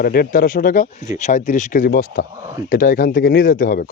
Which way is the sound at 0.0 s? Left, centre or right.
Left.